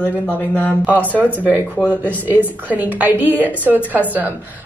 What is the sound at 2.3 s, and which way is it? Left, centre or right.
Speech, left.